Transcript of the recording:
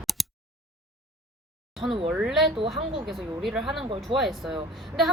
저는 원래도 한국에서 요리를 하는 걸 좋아했어요. 근데